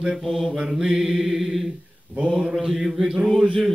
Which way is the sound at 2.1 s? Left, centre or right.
Right.